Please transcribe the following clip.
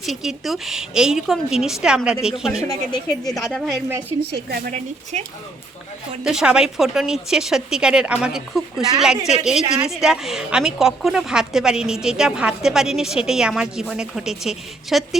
কিন্তু এইরকম জিনিসটা আমরা দেখিনি। সোনাকে দেখে যে দাদা ভাইয়ের মেশিন, সে ক্যামেরা নিচ্ছে। তো সবাই ফটো নিচ্ছে। সত্যিকারের আমাকে খুব খুশি লাগছে। এই জিনিসটা আমি কখনো ভাবতে পারিনি, যেটা ভাবতে পারিনি সেটাই আমার জীবনে ঘটেছে সত্যি।